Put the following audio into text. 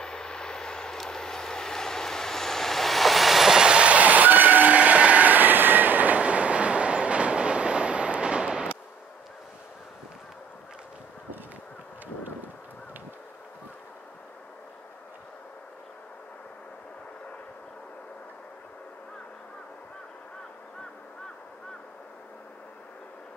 (no speech)